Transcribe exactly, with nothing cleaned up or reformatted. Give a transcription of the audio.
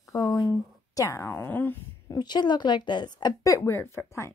Going down. It should look like this. A bit weird for a plane.